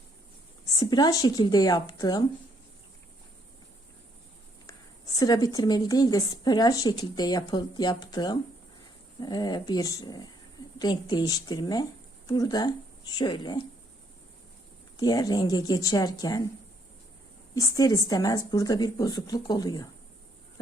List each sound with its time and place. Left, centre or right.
0.8 s a woman's voice: centre
5.1 s a woman's voice: centre
14.9 s a woman's voice: centre
17.5 s a woman's voice: centre